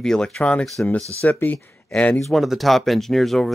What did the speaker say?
Electronics in Mississippi, and he's one of the top engineers over